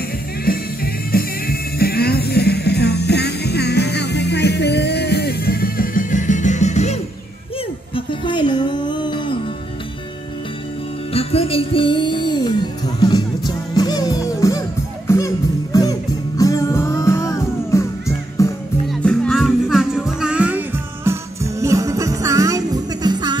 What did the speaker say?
เอาอีกสองครั้งนะคะเอาค่อยๆขึ้น เอาค่อยๆลง เอาขึ้นอีกที เอาลง เอาฝั่งนู้นนะ บิดไปทางซ้ายหมุนไปทางซ้